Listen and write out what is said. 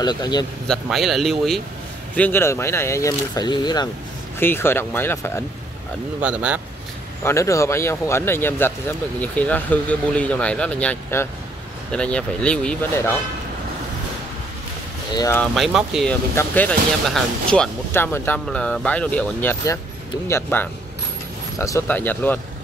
Lực anh em giật máy là lưu ý. Riêng cái đời máy này anh em phải lưu ý rằng khi khởi động máy là phải ấn ấn vào giảm áp. Còn nếu trường hợp anh em không ấn, anh em giật thì sẽ bị nhiều khi nó hư cái buli trong này rất là nhanh ha. Nên anh em phải lưu ý vấn đề đó. Thì máy móc thì mình cam kết anh em là hàng chuẩn 100% là bãi nội địa của Nhật nhé, đúng Nhật Bản, sản xuất tại Nhật luôn.